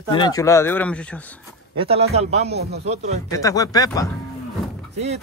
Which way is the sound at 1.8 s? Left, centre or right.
Centre.